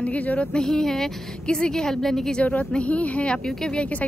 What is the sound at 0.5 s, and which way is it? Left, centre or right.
A woman's voice, centre.